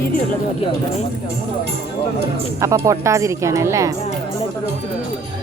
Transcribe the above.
അപ്പോൾ പൊട്ടാതിരിക്കാനല്ലേ?